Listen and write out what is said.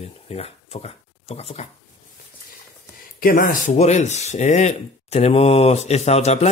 Venga, foca, foca, foca. ¿Qué más? What else? Tenemos esta otra planta.